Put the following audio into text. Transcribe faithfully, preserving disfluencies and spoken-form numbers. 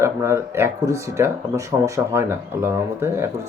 আপনার অ্যাকুরেসিটা আপনার সমস্যা হয় না, আল্লাহর রহমতে অ্যাকুরেসি।